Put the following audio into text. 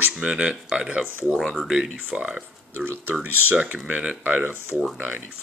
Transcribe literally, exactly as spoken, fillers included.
Minute, I'd have four hundred eighty-five. There's a thirty-second minute, I'd have four ninety-five.